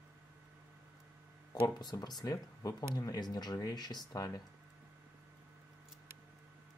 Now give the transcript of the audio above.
Корпус и браслет выполнены из нержавеющей стали.